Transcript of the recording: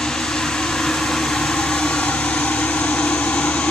(no speech)